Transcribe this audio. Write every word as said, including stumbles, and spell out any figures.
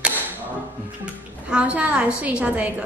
好，现在来试一下这个。